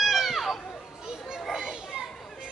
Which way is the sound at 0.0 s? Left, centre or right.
Centre.